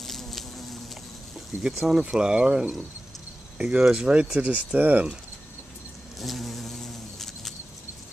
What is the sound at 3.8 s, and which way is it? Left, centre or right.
Speech, centre.